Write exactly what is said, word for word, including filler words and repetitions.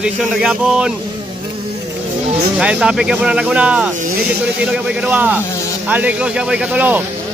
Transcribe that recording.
Posisyon na gyapon. Kyle Topic gyapon ng Laguna. A J Tolentino gyapon ikadua. Alec Cruz gyapon ikatulo.